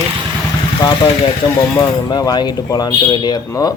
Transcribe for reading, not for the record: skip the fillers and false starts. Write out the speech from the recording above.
பாப்பாவுக்கு ஏதாச்சும் பொம்மை வாங்கினா வாங்கிட்டு போகலான்ட்டு வெளியே இருந்தோம்.